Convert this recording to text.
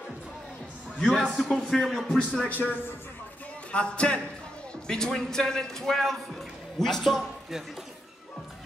You have to confirm your pre-selection at 10. Between 10 and 12. We start. Yeah.